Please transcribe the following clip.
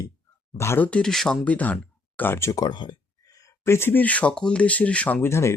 ভারতের সংবিধান কার্যকর হয়। পৃথিবীর সকল দেশের সংবিধানের।